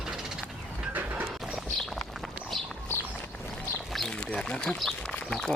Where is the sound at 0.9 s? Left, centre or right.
Right.